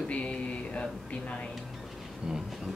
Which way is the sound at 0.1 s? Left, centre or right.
Left.